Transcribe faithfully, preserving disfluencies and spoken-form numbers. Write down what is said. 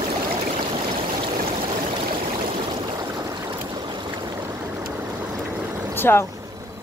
Ciao.